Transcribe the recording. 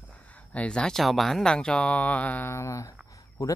Giá chào bán đang cho khu đất.